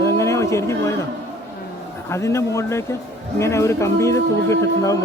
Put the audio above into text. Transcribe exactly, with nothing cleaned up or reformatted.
അതെങ്ങനെയോ ചെരിഞ്ഞ് പോയതാണ്. അതിന്റെ മുകളിലേക്ക് ഇങ്ങനെ ഒരു കമ്പിയിൽ തൂക്കിയിട്ടിട്ടുണ്ടാവും.